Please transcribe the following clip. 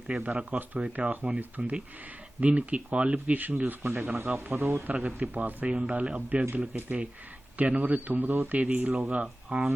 దరఖాస్తు అయితే ఆహ్వానిస్తుంది. దీనికి క్వాలిఫికేషన్ చూసుకుంటే కనుక 10వ తరగతి పాస్ అయి ఉండాలి. అభ్యర్థులకైతే జనవరి 9వ తేదీలోగా.